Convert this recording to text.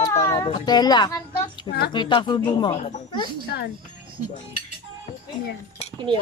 Atela, kita subo mo. Saan? Yan.